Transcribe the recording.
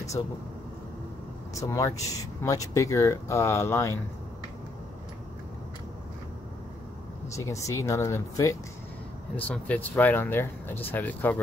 It's a much, much bigger line. As you can see, none of them fit, and this one fits right on there. I just have it covered.